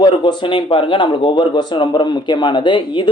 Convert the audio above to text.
ஒவ்வொரு கொஸ்டினையும் பாருங்கள். நம்மளுக்கு ஒவ்வொரு கொஸ்டின் ரொம்ப ரொம்ப முக்கியமானது. இது.